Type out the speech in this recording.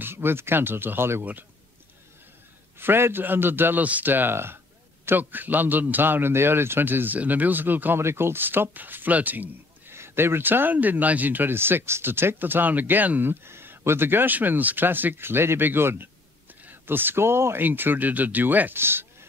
With Cantor to Hollywood. Fred and Adele Astaire took London town in the early 20s in a musical comedy called Stop Flirting. They returned in 1926 to take the town again with the Gershwins' classic Lady Be Good. The score included a duet.